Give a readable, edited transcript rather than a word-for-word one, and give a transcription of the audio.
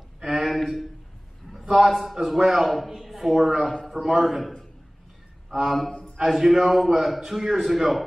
And thoughts as well for Marvin. As you know, 2 years ago,